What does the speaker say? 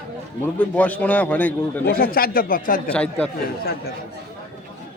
মুরব্বী, বয়স মনে হয় হয় নাই গরুটা নাকি? বসা চার দাঁত বা চার দাঁত। চার দাঁত। চার দাঁত।